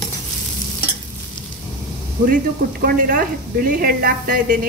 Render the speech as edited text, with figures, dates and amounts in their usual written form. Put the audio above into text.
ಹುರಿದು ಕುಟ್ಕೊಂಡಿರೋ ಬಿಳಿ ಎಳ್ಳು ಹಾಕ್ತಾ ಇದ್ದೀನಿ.